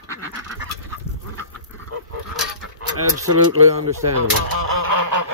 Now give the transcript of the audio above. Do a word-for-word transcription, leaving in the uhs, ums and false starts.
Absolutely understandable.